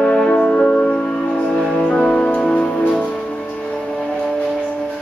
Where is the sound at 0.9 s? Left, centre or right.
Centre.